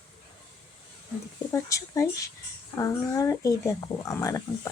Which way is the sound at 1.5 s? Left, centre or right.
Centre.